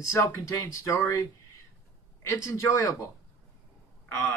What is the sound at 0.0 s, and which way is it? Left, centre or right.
Speech, left.